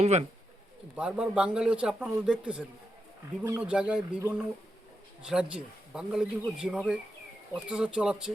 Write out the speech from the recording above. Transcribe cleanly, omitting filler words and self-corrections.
বলবেন? বারবার বাঙালি হচ্ছে, আপনারা দেখতেছেন বিভিন্ন জায়গায় বিভিন্ন রাজ্যে বাঙালিদের উপর যেভাবে অত্যাচার চালাচ্ছে।